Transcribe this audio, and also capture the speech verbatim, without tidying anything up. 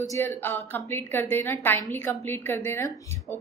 Complete कर देना, timely complete कर देना।